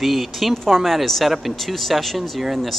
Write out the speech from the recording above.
The team format is set up in two sessions. You're in the